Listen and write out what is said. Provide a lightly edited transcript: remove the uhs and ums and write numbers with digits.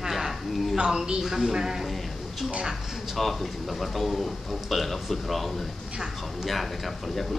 หยาดเหงื่อ ร้องดี เพื่อ มากๆ แม่ชอบ ค่ะ ชอบจนถึงแบบว่าต้องเปิดแล้วฝึกร้องเลย ค่ะ ขออนุญาตนะครับ ขออนุญาตคุณ